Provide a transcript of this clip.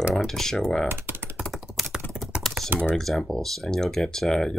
I want to show some more examples, and you'll get